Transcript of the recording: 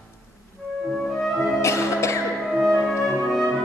(no speech)